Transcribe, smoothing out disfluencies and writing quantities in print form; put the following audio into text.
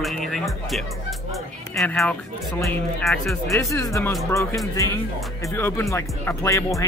Anything. Yeah. And Halq, Selene, Access. This is the most broken thing. If you open like a playable hand.